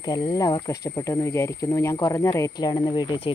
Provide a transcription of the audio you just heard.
എല്ലാവർക്കും ഇഷ്ടപ്പെട്ടു എന്ന് വിചാരിക്കുന്നു. ഞാൻ കുറഞ്ഞ റേറ്റിലാണെന്ന് വീഡിയോ ചെയ്തത്.